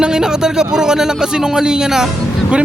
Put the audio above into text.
Nang ina ka talaga, puro ka na lang kasi nungalingan ah. Kunin.